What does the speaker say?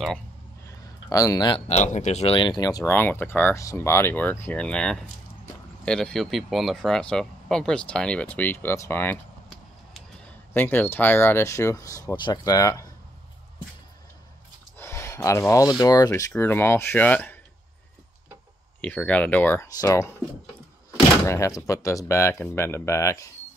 So other than that, I don't think there's really anything else wrong with the car. Some body work here and there. Hit a few people in the front, so bumper's a tiny bit tweaked, but that's fine. I think there's a tie rod issue, so we'll check that. Out of all the doors, we screwed them all shut. He forgot a door, so we're gonna have to put this back and bend it back.